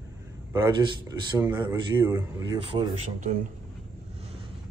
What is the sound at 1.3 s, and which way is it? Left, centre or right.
A man's voice, centre.